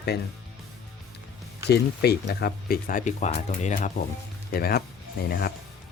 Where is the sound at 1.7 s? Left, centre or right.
Left.